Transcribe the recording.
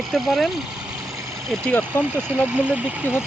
দেখতে পারেন, এটি অত্যন্ত সুলভ মূল্যে বিক্রি হচ্ছে।